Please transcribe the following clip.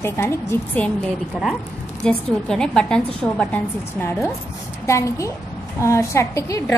కానీ జిప్స్ ఏం లేదు ఇక్కడ, జస్ట్ ఊరికనే buttons, show buttons ఇచ్చినాడు. దానికి షర్ట్కి.